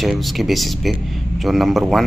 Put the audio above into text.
है उसके बेसिस पे जो नंबर 1।